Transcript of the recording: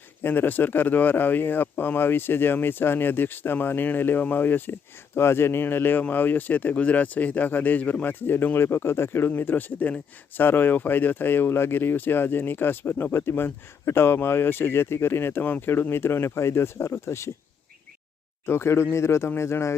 કેન્દ્ર સરકાર દ્વારા આપવામાં આવી છે, જે અમિત શાહની અધ્યક્ષતામાં આ નિર્ણય લેવામાં આવ્યો છે. તો આજે નિર્ણય લેવામાં આવ્યો છે તે ગુજરાત સહિત આખા દેશભરમાંથી જે ડુંગળી પકવતા ખેડૂત મિત્રો છે તેને સારો એવો ફાયદો થાય એવું લાગી રહ્યું છે. આજે નિકાસ પરનો પ્રતિબંધ હટાવવામાં આવ્યો છે, જેથી કરીને તમામ ખેડૂત મિત્રોને ફાયદો સારો થશે. તો ખેડૂત મિત્રો, તમને જણાવી